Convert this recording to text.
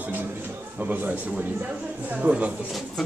Сьогодні на базарі сьогодні. Хто завтра?